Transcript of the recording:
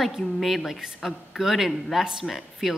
Like you made like a good investment feel.